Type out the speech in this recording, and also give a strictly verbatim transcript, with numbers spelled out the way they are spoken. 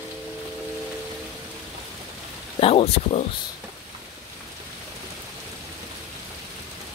That was close.